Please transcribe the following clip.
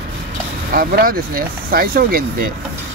油はですね、最小限で。